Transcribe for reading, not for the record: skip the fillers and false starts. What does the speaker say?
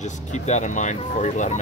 Just keep that in mind before you let them